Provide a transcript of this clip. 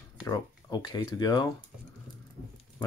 You're okay to go.